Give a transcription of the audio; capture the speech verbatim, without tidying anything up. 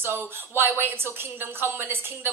So why wait until kingdom come when this kingdom?